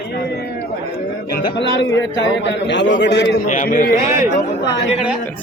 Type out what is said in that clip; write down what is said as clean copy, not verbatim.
ఎంత? 51.